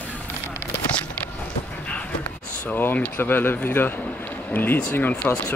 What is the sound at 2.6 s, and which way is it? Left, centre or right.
A man's voice, left.